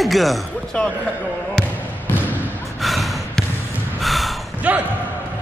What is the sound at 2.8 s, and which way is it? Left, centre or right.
Gasp, centre.